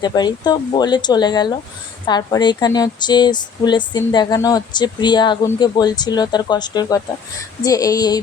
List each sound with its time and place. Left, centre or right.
0.0 s speech: centre